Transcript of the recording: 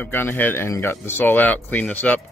I've gone ahead and got this all out, cleaned this up.